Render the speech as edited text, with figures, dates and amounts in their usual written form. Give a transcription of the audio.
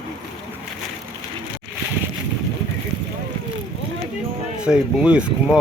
Цей блиск.